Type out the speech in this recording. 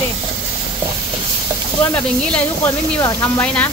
รวนแบบอย่างนี้เลยทุกคนไม่มีแบบทำไว้นะ